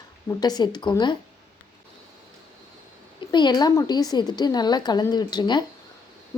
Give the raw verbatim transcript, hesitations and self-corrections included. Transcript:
முட்டை சேர்த்துக்கோங்க. இப்போ எல்லா முட்டையும் சேர்த்துட்டு நல்லா கலந்து விட்டுருங்க.